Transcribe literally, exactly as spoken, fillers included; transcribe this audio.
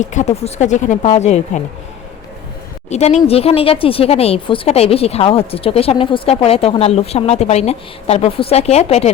বিখ্যাত ফুচকা যেখানে পাওয়া যায় ওইখানে। ইদানিং যেখানে যাচ্ছি সেখানেই ফুচকাটাই বেশি খাওয়া হচ্ছে। চোখের সামনে ফুচকা পড়ে তখন আর লোভ সামলাতে পারি না, তারপর ফুচকা খেয়ে পেটের।